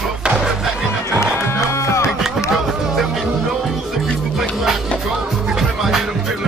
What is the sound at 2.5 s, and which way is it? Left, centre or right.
Music, centre.